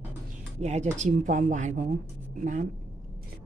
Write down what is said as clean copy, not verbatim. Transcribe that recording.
ยายจะชิมความหวานของน้ำ